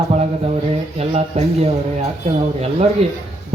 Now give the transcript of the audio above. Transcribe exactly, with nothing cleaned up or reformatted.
ಬಳಗದವರೇ, ಎಲ್ಲ ತಂಗಿಯವರೇ, ಅಕ್ಕನವರು, ಎಲ್ಲರಿಗೆ.